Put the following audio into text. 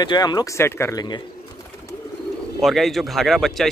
जो है हम लोग सेट कर लेंगे। और गाइस जो घाघरा बच्चा।